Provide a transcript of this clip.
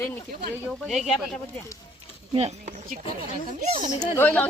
हे घ्या पटापट द्या.